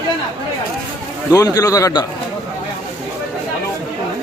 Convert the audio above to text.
2 किलोचा गड्डा.